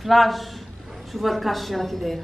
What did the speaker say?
فلاش. شوفوا هاد ال cachet راه كي داير.